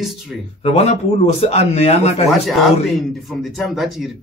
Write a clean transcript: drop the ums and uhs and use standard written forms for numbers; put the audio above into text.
History Re bona Paulose a neana ka of what history happened from the time that he